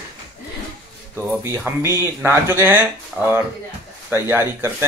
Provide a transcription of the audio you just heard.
तो अभी हम भी नहा चुके हैं और तैयारी करते हैं।